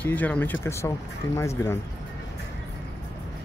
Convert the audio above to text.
Aqui geralmente o pessoal tem mais grana.